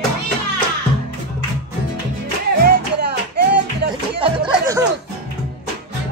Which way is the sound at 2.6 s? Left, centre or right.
Right.